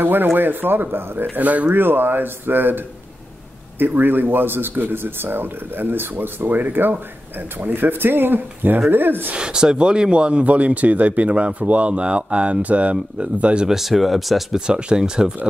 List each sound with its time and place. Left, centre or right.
0.0 s speech: right
1.3 s speech: right
1.8 s speech: right
3.8 s speech: right
9.3 s speech: centre
13.7 s speech: centre
14.7 s speech: centre